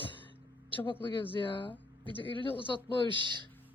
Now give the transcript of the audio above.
Çabuklu göz ya. Bir de elini uzatmış.